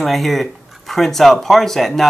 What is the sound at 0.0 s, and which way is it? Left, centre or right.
Speech, centre.